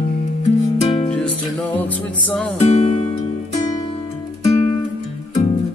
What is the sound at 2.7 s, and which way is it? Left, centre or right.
Music, left.